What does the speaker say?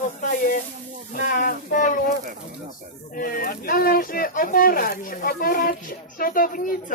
Zostaje na polu. Należy oborać przodownicą.